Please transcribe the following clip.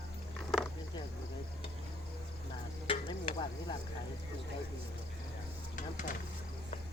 เป็นแค่อยู่ใน หนาในหมู่บ้านมีร้านขายปิ้งไก่ปิ้งหยัง น้ำใส่